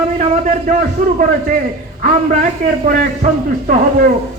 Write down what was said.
আমাদের দেওয়া শুরু করেছে, আমরা একের পর এক সন্তুষ্ট হব।